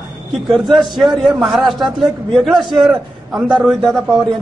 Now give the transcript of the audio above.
की कर्जत शहर हे महाराष्ट्रातलं एक वेगळं शहर आमदार रोहितदादा पवार.